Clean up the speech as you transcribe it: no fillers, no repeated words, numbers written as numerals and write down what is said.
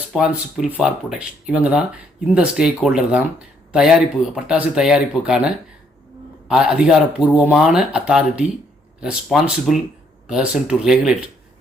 Responsible for production. இவங்க தான், இந்த ஸ்டேக் ஹோல்டர் தான் தயாரிப்பு, பட்டாசு தயாரிப்புக்கான அதிகாரப்பூர்வமான authority, responsible person to regulate.